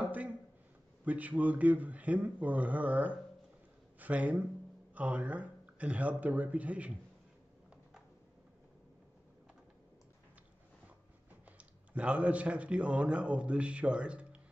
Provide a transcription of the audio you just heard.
Something which will give him or her fame, honor, and help their reputation. Now let's have the honor of this chart.